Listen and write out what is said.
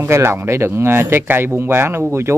Cái lồng để đựng trái cây buôn bán đó quý cô chú.